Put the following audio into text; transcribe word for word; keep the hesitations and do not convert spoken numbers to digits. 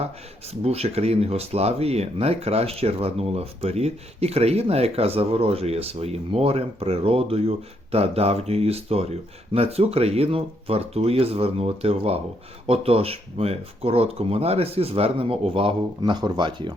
Бувши країна Югославії, найкраще рванула вперед, і країна, яка заворожує своїм морем, природою та давньою історією. На цю країну вартує звернути увагу. Отож, ми в короткому нарисі звернемо увагу на Хорватію.